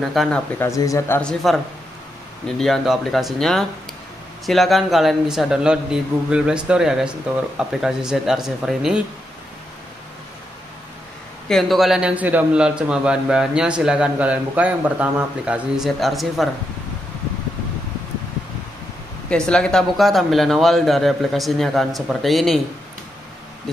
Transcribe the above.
Menggunakan aplikasi ZArchiver. Ini dia untuk aplikasinya. Silakan kalian bisa download di Google Play Store ya guys untuk aplikasi ZArchiver ini. Oke, untuk kalian yang sudah mendownload semua bahan-bahannya, silakan kalian buka yang pertama aplikasi ZArchiver. Oke, setelah kita buka, tampilan awal dari aplikasi ini akan seperti ini. Di